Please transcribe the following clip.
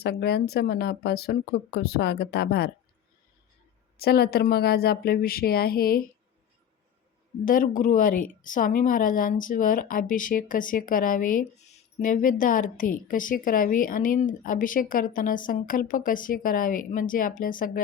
सगळ्यांचं मनापासून खूप खूप स्वागत, आभार. चला तर मग आज आपला विषय आहे दर गुरुवारी स्वामी महाराजांवर अभिषेक कसे करावे, नैवेद्य आरती कशी करावी आणि अभिषेक करताना संकल्प कसे करावे, म्हणजे आपल्या सगळ्या.